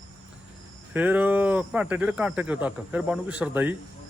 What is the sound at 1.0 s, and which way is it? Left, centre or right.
Speech, centre.